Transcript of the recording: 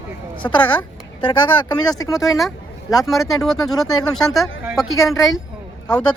17 का? तर काका, कमी जास्त किंमत होईल ना? लात मारत नाही, डुवत नाही, झुलत नाही, एकदम शांत, पक्की गॅरंटी राहील. अवधात.